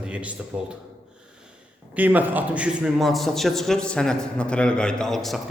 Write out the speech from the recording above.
Yer istipoldur. Qiymət 63 min manat satışa çıxıb, sənəd notarial qaydada alqı-satqı.